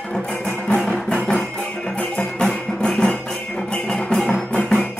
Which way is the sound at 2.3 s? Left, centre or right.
Centre.